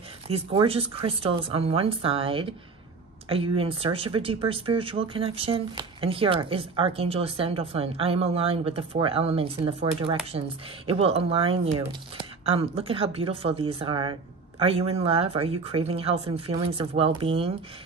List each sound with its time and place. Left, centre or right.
0.3 s speech: right